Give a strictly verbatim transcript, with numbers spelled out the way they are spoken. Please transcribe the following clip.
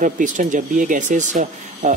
Piston जब भी ये गैसेस।